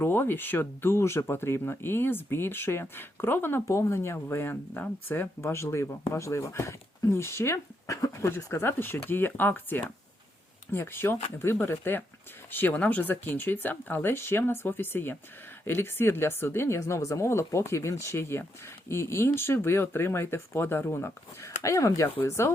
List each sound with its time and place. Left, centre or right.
0.0 s speech: left
5.4 s speech: left
8.5 s speech: left